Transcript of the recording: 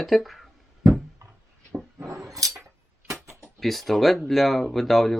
Пістолет для видавлювання.